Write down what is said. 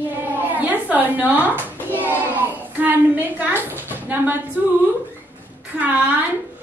Yes or no? Yes. Can make us. Number two, can.